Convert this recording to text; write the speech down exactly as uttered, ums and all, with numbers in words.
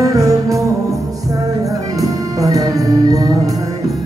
Bermohon sayang padamu wahai.